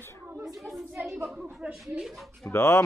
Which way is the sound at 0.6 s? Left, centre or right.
Centre.